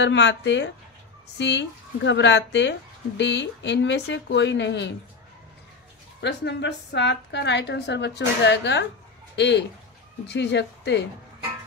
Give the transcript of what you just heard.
शर्माते, सी घबराते, डी इनमें से कोई नहीं। प्रश्न नंबर 7 का राइट आंसर बच्चों हो जाएगा ए झिझकते।